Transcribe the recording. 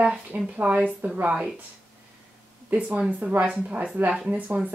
Left implies the right. This one's the right implies the left, and this one's